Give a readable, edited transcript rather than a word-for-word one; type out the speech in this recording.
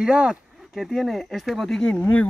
Que tiene este botiquín muy